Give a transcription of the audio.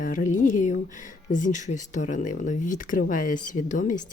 Релігію з іншої сторони. Воно відкриває свідомість.